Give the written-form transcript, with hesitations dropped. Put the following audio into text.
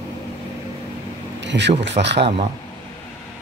نشوف الفخامة.